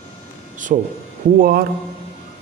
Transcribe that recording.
So, who are